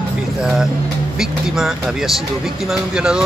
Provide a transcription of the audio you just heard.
Esta víctima había sido víctima de un violador.